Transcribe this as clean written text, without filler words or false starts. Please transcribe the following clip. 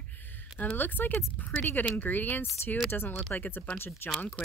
It looks like it's pretty good ingredients too. It doesn't look like it's a bunch of junk.